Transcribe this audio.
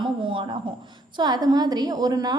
Move on ஆகும். So அது மாதிரி ஒரு